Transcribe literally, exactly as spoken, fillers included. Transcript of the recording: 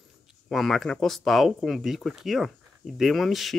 Com a máquina costal, com o bico aqui, ó, e dei uma mexida.